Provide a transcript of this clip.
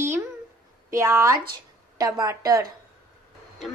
प्याज, टमाटर।